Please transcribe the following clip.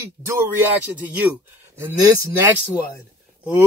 Do a reaction to you. And this next one.